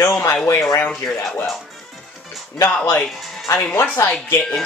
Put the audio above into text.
Know my way around here that well. Not like, I mean, once I get